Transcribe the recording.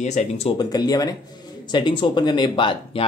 Settings open कर लिया मैंने। सेटिंग्स ओपन करने के बाद यहाँ।